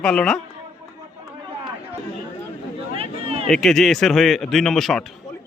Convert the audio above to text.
পারলো না। AKJS এর হয়ে 2 নম্বর শট।